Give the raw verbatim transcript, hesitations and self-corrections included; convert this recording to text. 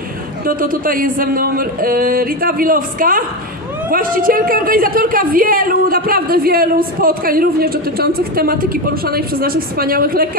No to tutaj jest ze mną Rita Wilowska, właścicielka, organizatorka wielu, naprawdę wielu spotkań, również dotyczących tematyki poruszanej przez naszych wspaniałych lekarzy.